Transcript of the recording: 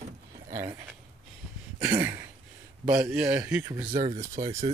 All right. But yeah, you can reserve this place.